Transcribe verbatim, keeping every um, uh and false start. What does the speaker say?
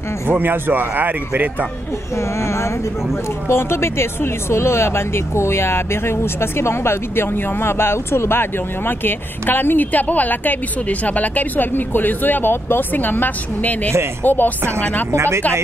Vaut mieux azwa arécupérer temps. Bon, tobeta esu lisolo ya bandeko ya béret rouge, parce que bango balobi dernièrement, bauti oloba dernièrement ke kala mingi te, mpo balaka ye biso déjà, balaka ye biso, babi mikolo ezoya baosenga marche monene oyo baosangana mpo.